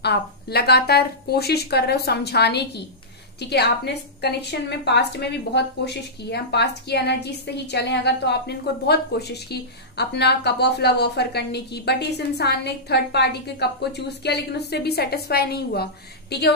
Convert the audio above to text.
आप लगातार कोशिश कर रहे हो समझाने की, ठीक है। आपने इस कनेक्शन में पास्ट में भी बहुत कोशिश की है, हम पास्ट की एनर्जी से ही चलें अगर, तो आपने इनको बहुत कोशिश की अपना cup of love offer करने की, बट इस इंसान ने थर्ड पार्टी के कप को चूज किया, लेकिन उससे भी सेटिस्फाई नहीं हुआ, ठीक है।